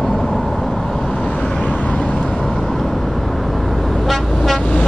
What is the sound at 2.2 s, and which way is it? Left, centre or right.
Vehicle, centre.